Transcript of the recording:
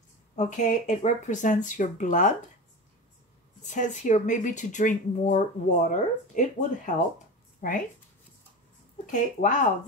Okay, it represents your blood. It says here maybe to drink more water. It would help, right? Okay, wow.